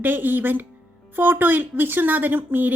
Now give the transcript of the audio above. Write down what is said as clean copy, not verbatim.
Day event. ഫോട്ടോയിൽ വിശ്വനാഥനും മീരയും.